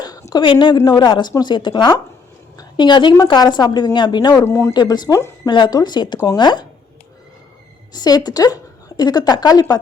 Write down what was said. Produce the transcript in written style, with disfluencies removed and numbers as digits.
வேணா இன்னும் ஒரு அரை ஸ்பூன் சேர்த்துக்கலாம். நீங்கள் அதிகமாக காரம் சாப்பிடுவீங்க அப்படின்னா ஒரு 3 டேபிள் ஸ்பூன் மிளகாத்தூள் சேர்த்துக்கோங்க. சேர்த்துட்டு இதுக்கு தக்காளி.